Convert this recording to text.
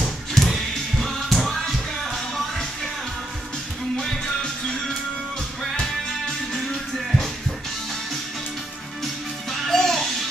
Dream of white girl, and wake up to a brand new day.